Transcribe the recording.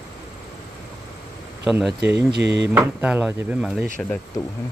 Cho nó chế anh gì món ta lo chế bên mà lấy sợ đợt tụ.